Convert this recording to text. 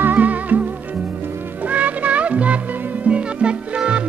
អាក្តៅចិត្តពិតក្រ។